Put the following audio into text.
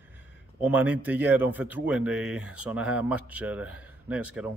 Om man inte ger dem förtroende i såna här matcher, när ska de